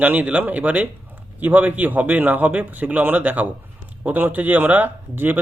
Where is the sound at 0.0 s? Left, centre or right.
Right.